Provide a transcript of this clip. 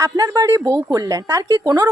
আপনার বাড়ি বউ করলেন, তার কি কোনো